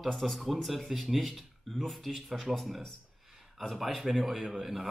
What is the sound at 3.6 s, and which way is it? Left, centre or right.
Speech, centre.